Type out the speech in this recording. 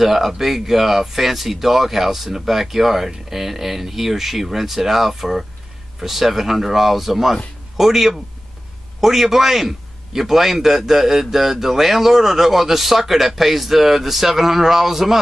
A big fancy doghouse in the backyard, and he or she rents it out for $700 a month. Who do you blame? You blame the landlord or the sucker that pays the $700 a month?